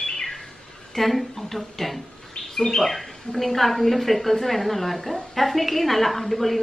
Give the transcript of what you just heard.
10 out of 10, super. അപ്പോൾ നിങ്ങൾക്ക് ആർക്കെങ്കിലും ഫ്രിക്കിൾസ് വേണമെന്നുള്ളവർക്ക് ഡെഫിനറ്റ്ലി നല്ല അടിപൊളി.